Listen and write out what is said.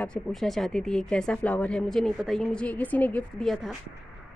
आपसे पूछना चाहती थी ये कैसा फ्लावर है, मुझे नहीं पता। ये मुझे किसी ने गिफ्ट दिया था।